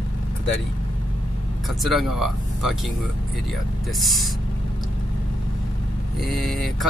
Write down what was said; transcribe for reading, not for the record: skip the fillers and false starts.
下り桂川パーキングエリアです。